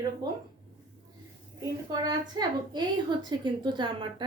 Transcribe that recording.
এরকম প্রিন্ট করা আছে এবং এই হচ্ছে কিন্তু জামাটা।